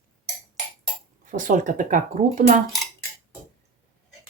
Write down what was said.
Фасолька така крупна.